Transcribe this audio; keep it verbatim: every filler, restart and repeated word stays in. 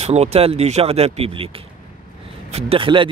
في l'hôtel des jardins publics في الدخلة.